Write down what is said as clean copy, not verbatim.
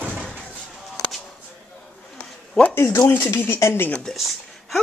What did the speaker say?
What is going to be the ending of this? How